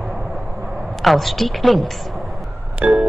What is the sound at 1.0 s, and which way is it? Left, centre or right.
Speech, centre.